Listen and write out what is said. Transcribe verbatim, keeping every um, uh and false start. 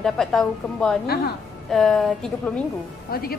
Dapat tahu kembar ni uh, tiga puluh minggu. Oh, tiga.